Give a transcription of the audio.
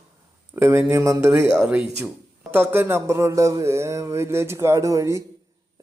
Revenue മന്ത്രി അറിയിച്ചു. തക്ക നമ്പറുള്ള വില്ലേജ് കാർഡ് വഴി.